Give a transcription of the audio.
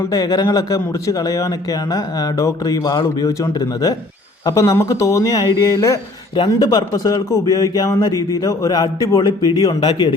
എകരങ്ങളൊക്കെ മുറിച്ച് കളയാനൊക്കെയാണ് ഡോക്ടർ ഈ വാൾ ഉപയോഗിച്ചുകൊണ്ടിരുന്നത്. അപ്പം നമുക്ക് തോന്നിയ ഐഡിയയിൽ രണ്ട് പർപ്പസുകൾക്ക് ഉപയോഗിക്കാവുന്ന രീതിയിൽ ഒരു അടിപൊളി പിടി ഉണ്ടാക്കിയെടുക്കാം.